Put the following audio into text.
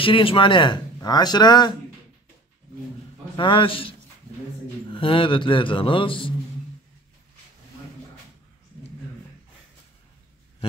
20 ايش معناها؟ 10 10، هذا 3.5.